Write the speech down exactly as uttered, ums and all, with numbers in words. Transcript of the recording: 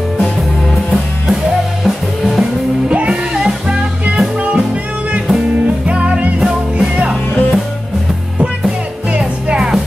You hear me? That rock and roll music you got in your ear. Put that mess down.